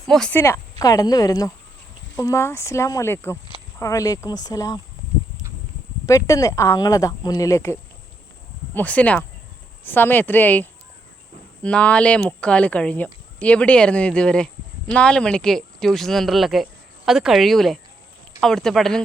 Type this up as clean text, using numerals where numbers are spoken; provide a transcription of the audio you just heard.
മുഹ്സിന കടന്നു വരുന്നു. ഉമ്മ അസ്സലാമു അലൈക്കും. വഅലൈക്കും അസ്സലാം. പെട്ടെന്ന് ആങ്ങളതാ മുന്നിലേക്ക്. മുഹ്സിന, സമയം എത്രയായി? 4:45 കഴിഞ്ഞു. എവിടെയായിരുന്നു ഇതുവരെ? 4 മണിക്ക് ട്യൂഷൻ സെൻറ്ററിലൊക്കെ അത് കഴിയൂലേ? അവിടുത്തെ പഠനം.